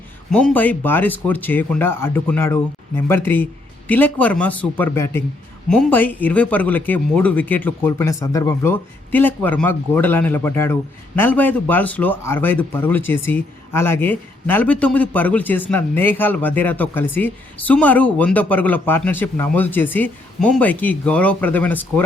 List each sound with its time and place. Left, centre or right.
0.3 s a man's voice: centre